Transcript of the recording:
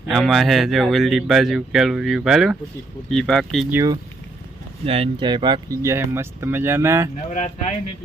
આમાં હે જો ઓલી બાજુ કેળું રહ્યું ભાલું, ઈ પાકી ગયું. જાઈને ક્યાંય પાકી ગયા હે મસ્ત મજાના. નવરા થાય ને.